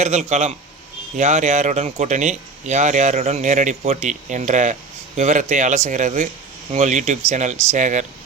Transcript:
தேர்தல் களம், யார் யாருடன் கூட்டணி, யார் யாருடன் நேரடி போட்டி என்ற விவரத்தை அலசுகிறது உங்கள் யூடியூப் சேனல் சேகர்.